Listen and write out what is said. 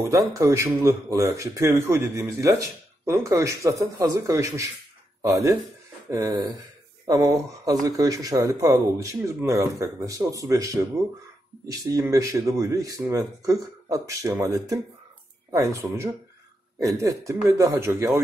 Oradan karışımlı olarak işte Previcur dediğimiz ilaç bunun karışım zaten hazır karışmış hali. Ama o hazır karışmış hali pahalı olduğu için biz bunları aldık arkadaşlar. 35 lira bu. İşte 25 lira da buydu. İkisini ben 40-60 liraya mal ettim. Aynı sonucu elde ettim ve daha çok. Yani o